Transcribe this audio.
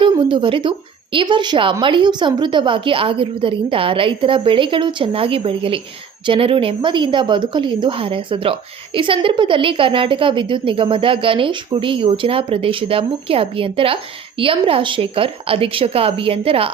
ಮುಂದುವರೆದು, ಈ ವರ್ಷ ಮಳೆಯು ಸಮೃದ್ಧವಾಗಿ ಆಗಿರುವುದರಿಂದ ರೈತರ ಬೆಳೆಗಳು ಚೆನ್ನಾಗಿ ಬೆಳೆಯಲಿ, ಜನರು ನೆಮ್ಮದಿಯಿಂದ ಬದುಕಲಿ ಎಂದು ಹಾರೈಸಿದರು. ಈ ಸಂದರ್ಭದಲ್ಲಿ ಕರ್ನಾಟಕ ವಿದ್ಯುತ್ ನಿಗಮದ ಗಣೇಶ್ ಗುಡಿ ಯೋಜನಾ ಪ್ರದೇಶದ ಮುಖ್ಯ ಅಭಿಯಂತರ ಎಂ ರಾಜಶೇಖರ್, ಅಧೀಕ್ಷಕ ಅಭಿಯಂತರ.